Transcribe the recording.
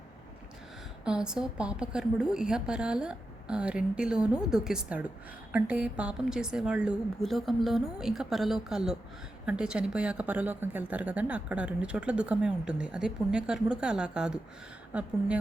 So పాపకర్ముడు ఇహపరాల రెంటిలోనూ దుఃఖిస్తాడు. అంటే పాపం చేసేవాళ్ళు భూలోకంలోనూ ఇంకా పరలోకాల్లో, అంటే చనిపోయాక పరలోకంకి వెళ్తారు కదండి, అక్కడ రెండు చోట్ల దుఃఖమే ఉంటుంది. అదే పుణ్యకర్ముడికి అలా కాదు. ఆ పుణ్య.